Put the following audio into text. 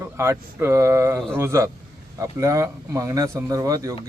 8 रोजात आपल्या मागण्यासंदर्भात योग्य.